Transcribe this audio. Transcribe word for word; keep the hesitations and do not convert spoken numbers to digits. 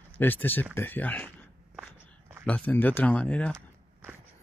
Este es especial. Lo hacen de otra manera.